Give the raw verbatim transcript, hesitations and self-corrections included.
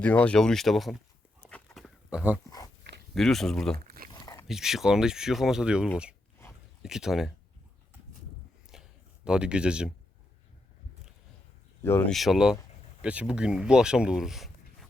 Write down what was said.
Ha yavru işte bakın. Aha. Görüyorsunuz burada. Hiçbir şey karnında hiçbir şey yok ama sadece yavru var. İki tane. Hadi gececim. Yarın inşallah. Gerçi bugün bu akşam doğurur.